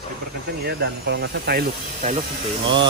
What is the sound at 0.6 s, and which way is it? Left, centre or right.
Speech, right.